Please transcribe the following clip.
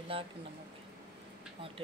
Laki na mo.